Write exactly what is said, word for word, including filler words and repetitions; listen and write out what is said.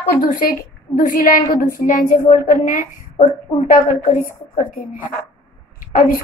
आपको दूसरे दूसरी लाइन को दूसरी लाइन से फोल्ड करना है और उल्टा कर कर इसको कर देना है। अब इसको।